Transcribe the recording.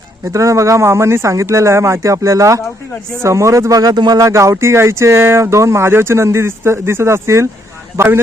मित्रांनो बघा, मामांनी सांगितलेलं आहे माहिती आपल्याला. समोरच बघा, तुम्हाला गावठी गाईचे दोन महादेवचे नंदी दिसत असतील. बावीने.